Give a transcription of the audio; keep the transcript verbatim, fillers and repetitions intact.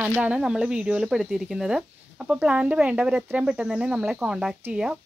പ്ലാന്റാണ് നമ്മൾ വീഡിയോയിൽ പെടുത്തിയിരിക്കുന്നത്. അപ്പോൾ പ്ലാന്റ് വേണ്ടവർ എത്രയും പെട്ടെന്ന് തന്നെ നമ്മളെ കോൺടാക്റ്റ് ചെയ്യുക.